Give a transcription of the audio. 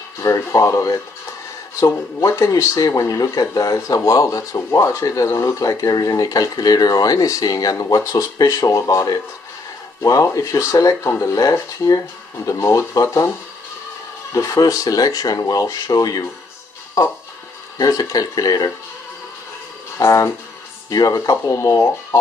Very proud of it. So what can you say when you look at that? Well, that's a watch. It doesn't look like there is any calculator or anything, and what's so special about it? Well, if you select on the left here, on the mode button, the first selection will show you, oh, here's a calculator. And you have a couple more.